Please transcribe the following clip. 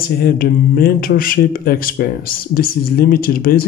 See here the mentorship experience. This is limited.